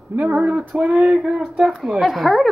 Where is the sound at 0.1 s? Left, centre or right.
Right.